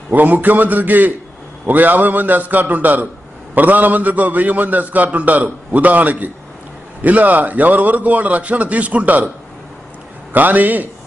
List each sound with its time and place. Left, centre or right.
0.1 s a man's voice: right
10.3 s a man's voice: right